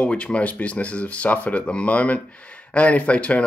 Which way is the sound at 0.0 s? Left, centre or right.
Left.